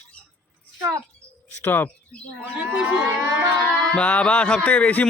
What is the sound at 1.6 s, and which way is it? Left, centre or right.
Speech, left.